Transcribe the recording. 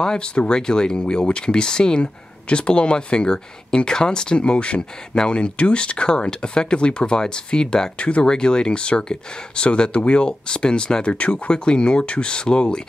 Drives the regulating wheel, which can be seen just below my finger, in constant motion. Now, an induced current effectively provides feedback to the regulating circuit so that the wheel spins neither too quickly nor too slowly.